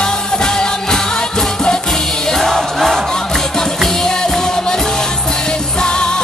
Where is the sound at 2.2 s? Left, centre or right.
Centre.